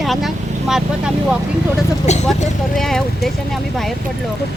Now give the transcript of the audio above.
ध्यानामार्फत आम्ही वॉकिंग थोडंसं फुटपाथवर करूया ह्या उद्देशाने आम्ही बाहेर पडलो.